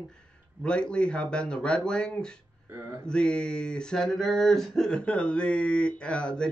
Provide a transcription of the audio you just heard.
Lately have been the Red Wings, the Senators, the